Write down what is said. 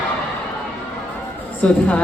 สุดท้าย